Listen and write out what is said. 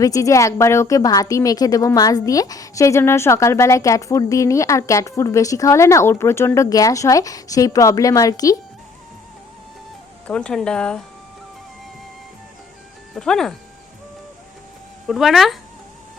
ভেবেছি যে একবারে ওকে ভাতই মেখে দেবো মাছ দিয়ে, সেই জন্য সকালবেলায় ক্যাট ফুড দিয়ে নিই। আর ক্যাট ফুড বেশি খাওয়ালে না ওর প্রচণ্ড গ্যাস হয়, সেই প্রবলেম আর কি। কেমন ঠান্ডা, উঠবা না? উঠবা না?